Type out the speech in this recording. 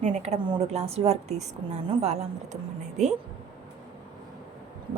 నేను ఇక్కడ 3 గ్లాసుల వరకు తీసుకున్నాను బాలామృతం అనేది.